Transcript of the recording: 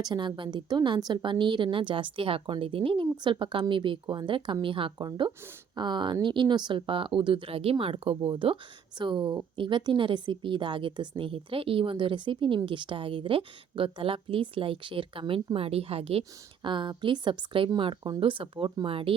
ಚೆನ್ನಾಗಿ ಬಂದಿತ್ತು. ನಾನು ಸ್ವಲ್ಪ ನೀರನ್ನು ಜಾಸ್ತಿ ಹಾಕ್ಕೊಂಡಿದ್ದೀನಿ. ನಿಮ್ಗೆ ಸ್ವಲ್ಪ ಕಮ್ಮಿ ಬೇಕು ಅಂದರೆ ಕಮ್ಮಿ ಹಾಕ್ಕೊಂಡು ಇನ್ನೂ ಸ್ವಲ್ಪ ಉದುದ್ರಾಗಿ ಮಾಡ್ಕೋಬೋದು. ಸೊ ಇವತ್ತಿನ ರೆಸಿಪಿ ಇದಾಗಿತ್ತು ಸ್ನೇಹಿತರೆ. ಈ ಒಂದು ರೆಸಿಪಿ ನಿಮ್ಗೆ ಇಷ್ಟ ಆಗಿದರೆ ಗೊತ್ತಲ್ಲ, please like, share, comment ಮಾಡಿ. ಹಾಗೆ ಪ್ಲೀಸ್ ಸಬ್ಸ್ಕ್ರೈಬ್ ಮಾಡಿಕೊಂಡು ಸಪೋರ್ಟ್ ಮಾಡಿ.